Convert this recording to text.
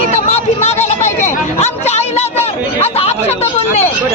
इथं माफी मागायला पाहिजे. आमच्या आईला जर आता अपशब्द बोलले.